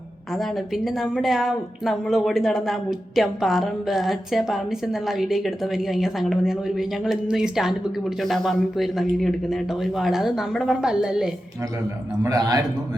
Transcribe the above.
അതാണ്. പിന്നെ നമ്മുടെ ആ നമ്മൾ ഓടി നടന്ന ആ മുറ്റം, പറമ്പ്, അച്ഛൻ പറമ്പിൽ ചെന്നുള്ള വീഡിയോ ഒക്കെ എടുത്തപ്പോൾ എനിക്ക് ഭയങ്കര സങ്കടം വന്നു. ഞങ്ങൾ ഇന്നും ഈ സ്റ്റാൻഡ് ബുക്ക് പിടിച്ചോണ്ട് ആ പറമ്പിൽ പോയിരുന്ന വീഡിയോ എടുക്കുന്നത് കേട്ടോ. ഒരുപാട്. അത് നമ്മുടെ പറമ്പല്ലല്ലേ? അല്ല, നമ്മുടെ ആയിരുന്നു.